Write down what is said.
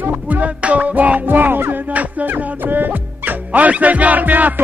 Pulento. Wow, wow. No viene a enseñarme. A enseñarme a.